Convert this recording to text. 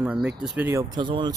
And make this video because I want to.